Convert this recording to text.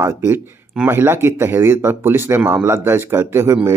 मारपीट। महिला की तहरीर पर पुलिस ने मामला दर्ज करते हुए।